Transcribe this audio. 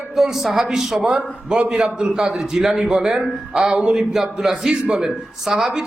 একজন সাহাবীর সমান বড় পীর আব্দুল কাদের জিলানী বলেন, উমর ইবনে আব্দুল আজিজ বলেন, সাহাবী।